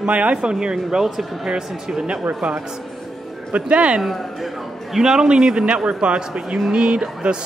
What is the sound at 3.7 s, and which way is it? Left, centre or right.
Speech, right.